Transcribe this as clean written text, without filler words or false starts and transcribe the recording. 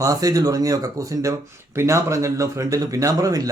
പാസേജിൽ ഉറങ്ങിയോ കക്കൂസിന്റെ പിന്നാമ്പുറങ്ങളിലും ഫ്രണ്ടിലും പിന്നാമ്പുറമില്ല.